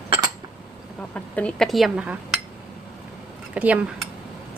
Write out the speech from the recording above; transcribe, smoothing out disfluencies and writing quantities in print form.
แล้วก็ตัวนี้กระเทียมนะคะ กระเทียม